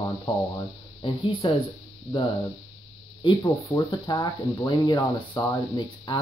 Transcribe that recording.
Paul on, and he says the April 4th attack and blaming it on Assad makes